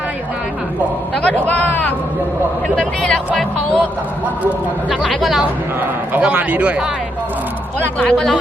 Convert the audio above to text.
อยู่ได้ค่ะ แต่ก็ถือว่า เต็มที่แล้วมวยเขา หลากหลายกว่าเรา เขาก็มาดีด้วย ใช่ เขาหลากหลายกว่าเรา